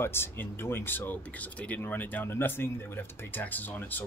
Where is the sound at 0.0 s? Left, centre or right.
Left.